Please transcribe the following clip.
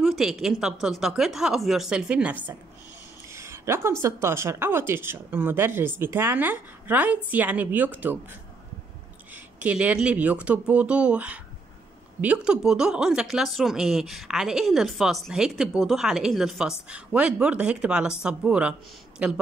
You take، انت بتلتقطها، of yourself، لنفسك. رقم 16، our teacher، المدرس بتاعنا، writes يعني بيكتب، clearly بيكتب بوضوح، بيكتب بوضوح on the classroom إيه؟ على إيه للفصل؟ هيكتب بوضوح على إيه للفصل؟ whiteboard، هيكتب على السبورة.